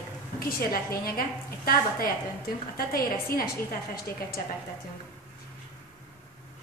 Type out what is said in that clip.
A kísérlet lényege, egy tálba tejet öntünk, a tetejére színes ételfestéket csepegtetünk.